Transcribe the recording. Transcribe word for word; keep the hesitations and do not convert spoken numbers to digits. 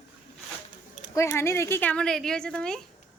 কই হানি, দেখি কেমন রেডি হয়েছে তুমি।